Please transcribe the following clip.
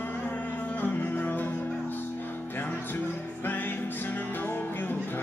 Rose down to the banks in an old mule.